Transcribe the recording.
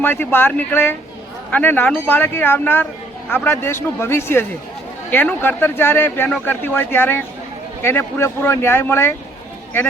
માંથી બહાર નીકળે અને નાનું બાળક એ આવનાર આપણા દેશનું ભવિષ્ય છે. એનું ઘડતર જ્યારે બહેનો કરતી હોય ત્યારે એને પૂરેપૂરો ન્યાય મળે, એને.